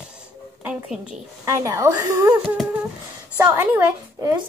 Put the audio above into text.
I'm cringy, I know. So anyway, there's